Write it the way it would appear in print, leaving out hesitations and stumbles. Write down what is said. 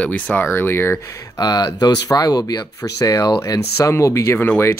That we saw earlier. Those fry will be up for sale, and some will be given away.